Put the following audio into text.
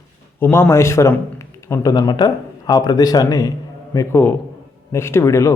ఉమామహేశ్వరం ఉంటుందన్నమాట. ఆ ప్రదేశాన్ని మీకు నెక్స్ట్ వీడియోలో.